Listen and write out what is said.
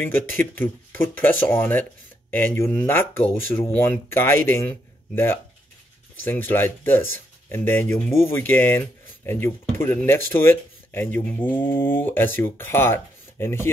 Fingertip to put pressure on it, and your knuckles is one guiding that things like this. And then you move again, and you put it next to it, and you move as you cut. And here.